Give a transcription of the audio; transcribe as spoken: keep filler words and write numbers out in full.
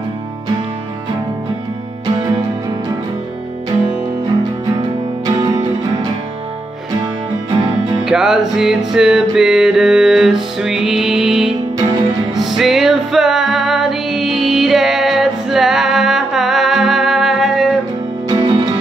'Cause it's a bittersweet symphony that's life.